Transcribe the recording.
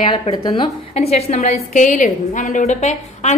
അടയാളപ്പെടുത്തുന്നു. അതിനുശേഷം നമ്മൾ സ്കെയിൽ എഴുതുന്നു. നമ്മുടെ ഇവിടെ ഇപ്പോൾ